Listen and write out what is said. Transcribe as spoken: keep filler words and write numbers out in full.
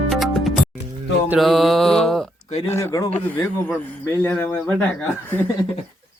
મિત્રો, કર્યું છે ઘણું બધું ભેગું, પણ બેલ્યાના બટાકા.